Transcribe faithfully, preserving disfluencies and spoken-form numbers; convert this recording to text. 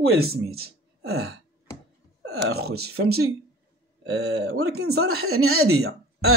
ويل سميث. آه آه خوتي فهمتي، آه ولكن صراحة يعني عادية.